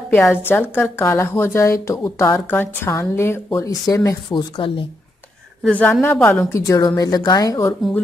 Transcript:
प्याज जल कर काला हो जाए तो उतार कर छान लें और इसे महफूज कर लें। रोज़ाना बालों की जड़ों में लगाएं और उंगली।